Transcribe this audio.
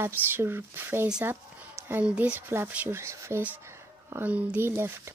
Should face up and this flap should face on the left.